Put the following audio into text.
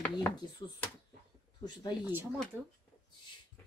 Yiyin ki sus. Turşu da yiyin. Açamadım.